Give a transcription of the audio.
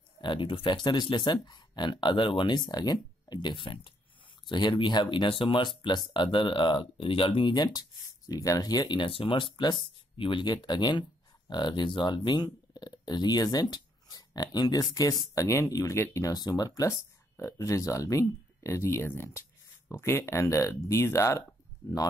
due to fractional distillation, and other one is again different. So here we have enantiomers plus other resolving agent. So you can here enantiomers plus you will get again resolving reagent. In this case again you will get enantiomer plus resolving reagent. Okay, and these are not